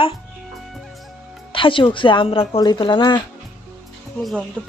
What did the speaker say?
Thaichuk se amra koloi pela na.